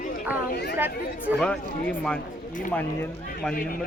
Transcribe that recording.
ആ, ശ്രദ്ധിച്ച്. അപ്പൊ ഈ മഞ്ഞുമ്മൽ.